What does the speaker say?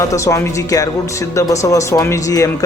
Swamiji ಕ್ಯಾರ್ಗುಡ್, ಸಿದ್ದಬಸವ Swamiji.